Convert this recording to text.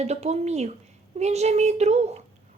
Допоміг. Він же мій друг.